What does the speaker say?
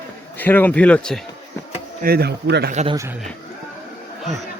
সেরকম ফিল হচ্ছে। এই দেখো পুরো ঢাকা দেওয়া।